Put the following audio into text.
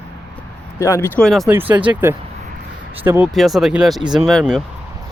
Yani Bitcoin aslında yükselecek de işte bu piyasadakiler izin vermiyor.